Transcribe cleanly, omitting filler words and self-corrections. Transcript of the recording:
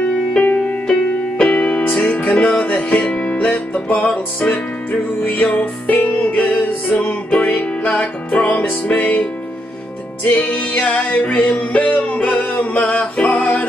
Take another hit, let the bottle slip through your fingers and break like a promise made. The day I remember my heart.